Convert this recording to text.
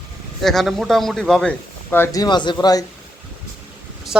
এখানে মোটামুটিভাবে প্রায় ডিম আছে প্রায়।